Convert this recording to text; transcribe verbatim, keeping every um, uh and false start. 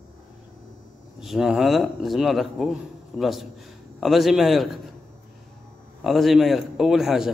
ال joint هذا لازمنا نركبوه في بلاصتو. هذا زي ما يركب، هذا زي ما يركب. أول حاجة.